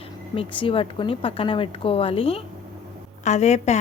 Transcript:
Mixie పట్టుకుని పక్కన పెట్టుకోవాలి. అదే.